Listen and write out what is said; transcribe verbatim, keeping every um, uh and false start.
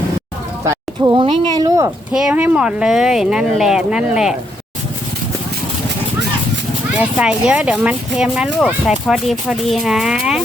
ถุงนี่ไงลูก เทให้หมดเลย นั่นแหละ นั่นแหละ อย่าใส่เยอะเดี๋ยวมันเค็มนะลูก ใส่พอดีพอดีนะ